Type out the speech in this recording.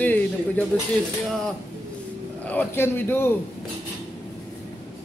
Ini kerja bersih ya. What can we do?